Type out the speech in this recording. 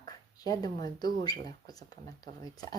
Я думаю, дуже легко запам'ятовується.